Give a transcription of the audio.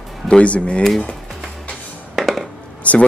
2,5. Se